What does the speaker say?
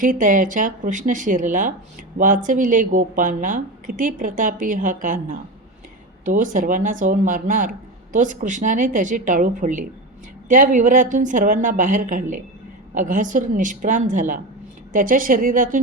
तयाच्या कृष्ण शिरला, वाचविले गोपांना, किती प्रतापी हा कान्हा. तो सर्वांना चावून मारणार, तोच कृष्णाने त्याची टाळू फोडली. त्या विवरातून सर्वांना बाहेर काढले. अघासूर निष्प्राण झाला. त्याच्या शरीरातून.